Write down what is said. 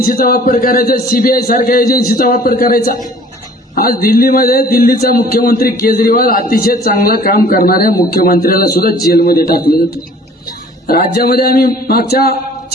एजन्सीचा वापर करायचा, सीबीआय सारख्या एजन्सीचा वापर करायचा. आज दिल्लीमध्ये दिल्लीचा मुख्यमंत्री केजरीवाल अतिशय चांगला काम करणाऱ्या मुख्यमंत्र्याला सुद्धा जेलमध्ये टाकलं जातं. राज्यामध्ये आम्ही मागच्या